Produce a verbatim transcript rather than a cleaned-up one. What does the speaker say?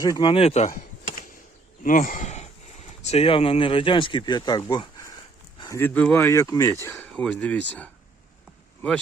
Лежить монета. Ну, це явно не радянський п'ятак, бо відбиває як медь. Ось дивіться.